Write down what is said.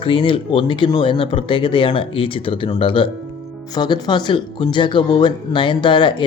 സ്ക്രീനിൽ ഒന്നിക്കുന്നു എന്ന പ്രത്യേകതയാണ് ഈ ചിത്രത്തിനുള്ളത്. ഫഹദ് ഫാസിൽ, കുഞ്ചാക്കോ ബോബൻ, നയൻതാര.